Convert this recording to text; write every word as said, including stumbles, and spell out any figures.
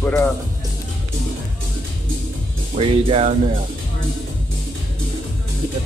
What up? Way down there.